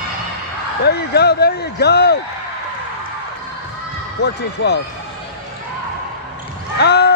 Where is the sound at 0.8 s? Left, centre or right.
Left.